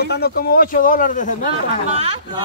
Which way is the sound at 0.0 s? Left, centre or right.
Left.